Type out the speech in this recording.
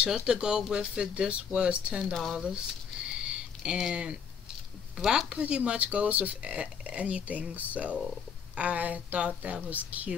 Shirt to go with it, this was $10, and black pretty much goes with anything, so I thought that was cute.